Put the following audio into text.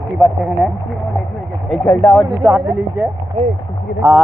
কি পাচ্ছে এখানে এই ছেলেটা আবার জুতো হাতে নিয়েছে। আর।